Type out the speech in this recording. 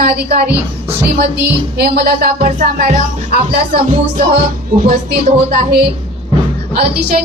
अधिकारी श्रीमती हेमलता परसा मॅडम आपल्या समूहसह उपस्थित होत आहे. अतिशय.